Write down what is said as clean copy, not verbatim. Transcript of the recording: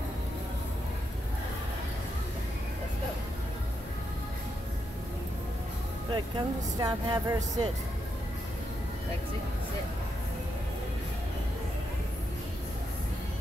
Let's go. But come to stop, have her sit. Lexi, sit.